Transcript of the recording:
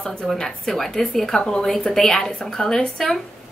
Also doing that too. I did see a couple of wigs that they added some colors to.